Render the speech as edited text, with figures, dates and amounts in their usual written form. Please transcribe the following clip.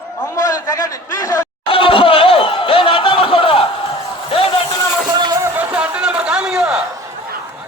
9 second. ஏய், அட்டை number சொல்றா. ஏய், அட்டை நம்பர் சொல்றா. ஃபர்ஸ்ட் அட்டை நம்பர் காமிங்க.